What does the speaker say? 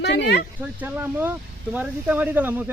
মানে? চালামো তোমার জিতা মারি দিলাম।